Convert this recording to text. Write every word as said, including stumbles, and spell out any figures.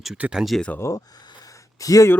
주택 단지에서 뒤에.